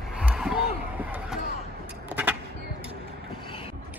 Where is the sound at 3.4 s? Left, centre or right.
Centre.